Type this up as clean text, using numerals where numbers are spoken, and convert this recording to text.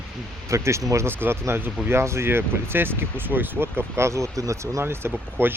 Практично можна сказати, навіть зобов'язує поліцейських у своїх сводках вказувати національність або походження.